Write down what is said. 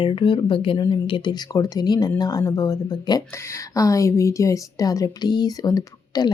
ಎರಡರ ಬಗ್ಗೆನೂ ನಿಮಗೆ ತಿಳಿಸ್ಕೊಡ್ತೀನಿ, ನನ್ನ ಅನುಭವದ ಬಗ್ಗೆ. ಈ ವಿಡಿಯೋ ಇಷ್ಟ ಆದರೆ ಪ್ಲೀಸ್ ಒಂದು ಪುಟ್ಟ.